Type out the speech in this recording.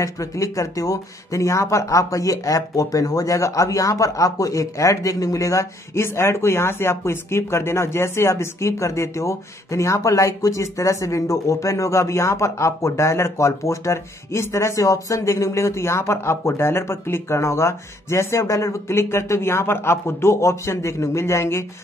Next पर click करते हो then यहाँ पर आपका ये ऐप ओपन हो जाएगा। अब यहाँ पर आपको एक ऐड देखने को मिलेगा, इस ऐड को यहाँ से आपको स्किप कर देना। जैसे आप स्किप कर देते हो then यहाँ पर लाइक कुछ इस तरह से विंडो ओपन होगा। अब यहाँ पर आपको dialer, call poster इस तरह से ऑप्शन देखने को मिलेगा। तो यहाँ पर आपको डायलर पर क्लिक करना होगा। जैसे आप डायलर पर क्लिक करते हो यहाँ पर आपको दो ऑप्शन देखने को मिल जाएंगे।